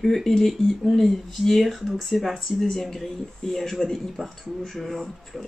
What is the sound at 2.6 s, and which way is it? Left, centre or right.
Speech, centre.